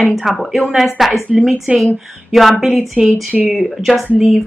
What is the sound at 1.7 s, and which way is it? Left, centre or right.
Speech, right.